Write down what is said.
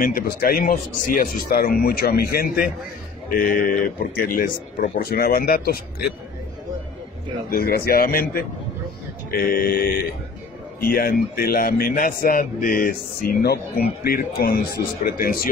Pues caímos, sí asustaron mucho a mi gente, porque les proporcionaban datos, desgraciadamente, y ante la amenaza de si no cumplir con sus pretensiones.